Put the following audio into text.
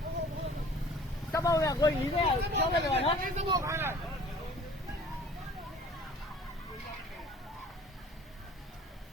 စပေါက်ရကိုကြီးလေးပြောခဲ့ပါနော်။ စပေါက်ခိုင်းလိုက်။